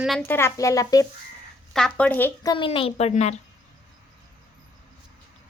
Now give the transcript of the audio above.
नंतर आपल्याला कापड हे कमी नाही पडणार.